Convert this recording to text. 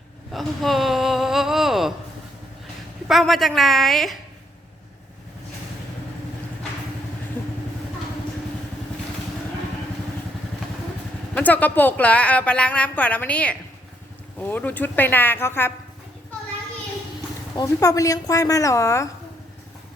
โอ้โห พี่เป้ามาจากไหน มันสกปรกเหรอ เออไปล้างน้ำก่อนแล้วมานี่ โอ้ดูชุดไปนาเขาครับ โอ้พี่เปาไปเลี้ยงควายมาเหรอ?